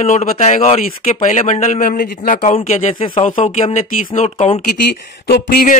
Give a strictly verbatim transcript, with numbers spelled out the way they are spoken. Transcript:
Note बताएगा। और इसके पहले बंडल में हमने जितना काउंट किया, जैसे सौ सौ की हमने तीस नोट काउंट की थी, तो प्रीवियस।